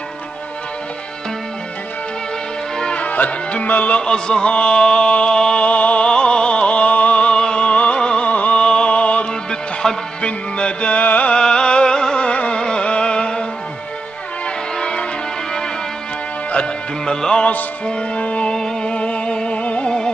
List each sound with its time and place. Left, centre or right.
2.8 s music: left
3.1 s music: left
3.9 s mantra: left
5.6 s a sound: left
6.0 s music: left
8.3 s music: left
9.3 s music: left
11.0 s music: left
11.3 s music: left
14.8 s music: left
16.5 s music: left
18.5 s music: centre